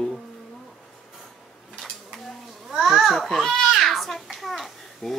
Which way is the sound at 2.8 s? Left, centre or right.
Centre.